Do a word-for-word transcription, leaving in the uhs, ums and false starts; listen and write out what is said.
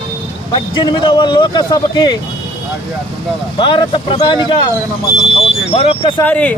పద్దెనిమిదవ లోకసభకి భారత ప్రధానిగా మరొక్కసారి.